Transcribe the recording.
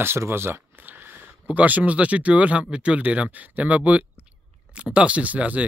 Nəsrvaza. Bu qarşımızdakı göl, həm göl deyirəm. Demək bu dağ silsiləsi.